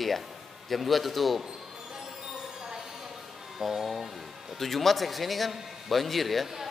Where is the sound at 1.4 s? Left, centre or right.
Centre.